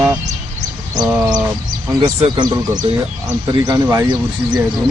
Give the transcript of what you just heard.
फंगसचं control करतो. हे आंतरिक आणि बाह्य बुरशी जी आहे दोन्ही.